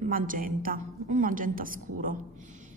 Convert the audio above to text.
Magenta, un magenta scuro.